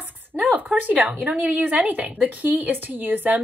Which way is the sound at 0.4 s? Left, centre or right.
Right.